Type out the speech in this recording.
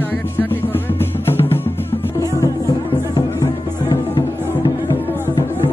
ଆଗେ ସେୟାର ଟିକେ କରବେ।